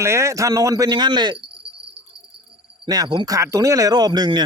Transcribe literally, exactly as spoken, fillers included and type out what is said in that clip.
แหละถ้านอนเป็นอย่างนั้นเลย เนี่ย ผมขาดตรงนี้เลยรอบหนึ่งเนี่ย